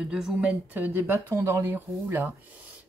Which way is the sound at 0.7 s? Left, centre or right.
Right.